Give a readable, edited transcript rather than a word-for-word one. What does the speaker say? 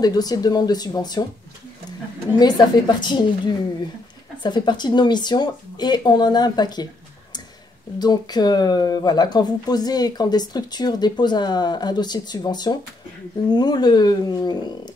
Des dossiers de demande de subvention, mais ça fait partie de nos missions et on en a un paquet. Donc voilà, quand des structures déposent un dossier de subvention, nous le,